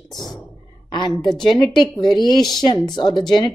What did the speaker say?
And the genetic variations or the genetic